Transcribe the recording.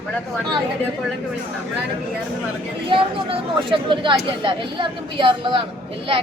നമ്മളൊക്കെ വന്ന് വീഡിയോ കോളൊക്കെ വിളിച്ച് നമ്മളാണ് PR എന്ന് പറഞ്ഞത്. PR എന്ന് പറഞ്ഞത് മോശമായിട്ടുള്ള ഒരു കാര്യമല്ല. എല്ലാവർക്കും PR ഉള്ളതാണ്. എല്ലാ.